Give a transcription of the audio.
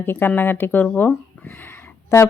কি কান্নাকাটি করব।